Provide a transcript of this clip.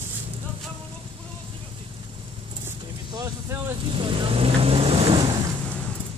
Да, само едно поле си. Еми, той е съвсем лесно, той няма.